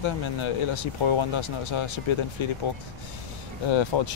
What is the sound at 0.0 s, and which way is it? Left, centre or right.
Speech, left.